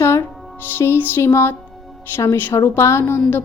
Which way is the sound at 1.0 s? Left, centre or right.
Left.